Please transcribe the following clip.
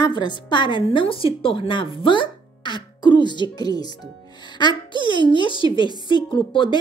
Para não se tornar vã a cruz de Cristo. Aqui em este versículo podemos